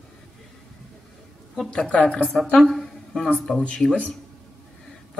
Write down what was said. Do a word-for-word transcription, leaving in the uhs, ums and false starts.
Вот такая красота у нас получилась.